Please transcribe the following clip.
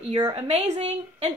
You're amazing, and